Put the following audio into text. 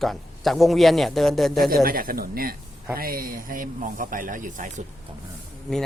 ก่อน จากวงเวียนเนี่ยเดินเดินเดินเดิน ถ้าเกิดมาจากถนนเนี่ย ครับ ให้มองเข้าไปแล้วอยู่ซ้ายสุดของถนน นี่